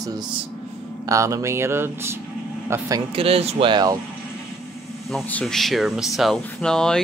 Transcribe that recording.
Is animated. I think it is. Well, not so sure myself now.